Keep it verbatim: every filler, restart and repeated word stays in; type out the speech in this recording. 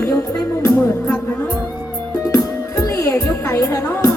อยู่ในมุมมืดคักนะเนาะ คือเหลี่ยอยู่ไกลนะเนาะ